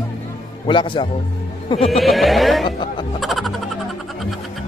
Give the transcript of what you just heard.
Wala kasi ako.